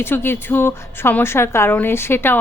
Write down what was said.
কিছু কিছু সমস্যার কারণে সেটাও।